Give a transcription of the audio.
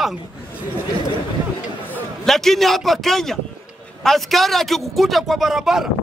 Lakini hapa Kenya askari akikukuta kwa barabara.